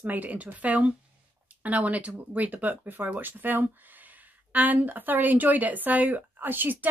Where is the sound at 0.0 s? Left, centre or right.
Right.